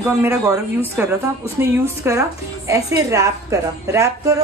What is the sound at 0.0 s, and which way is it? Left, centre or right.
A woman's voice, centre.